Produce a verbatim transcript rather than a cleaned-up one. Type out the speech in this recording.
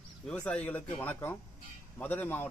விவசாயிகளுக்கு வணக்கம். மதுரை மாவட்டம்.